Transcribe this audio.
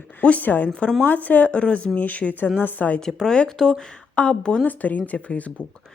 Уся інформація розміщується на сайті проєкту або на сторінці Facebook.